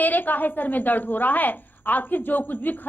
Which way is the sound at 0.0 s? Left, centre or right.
Left.